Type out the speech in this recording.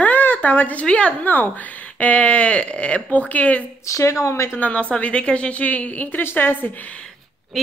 Tava desviado, não. É porque chega um momento na nossa vida que a gente entristece.